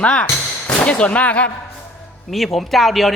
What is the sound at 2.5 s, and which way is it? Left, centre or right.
Speech, centre.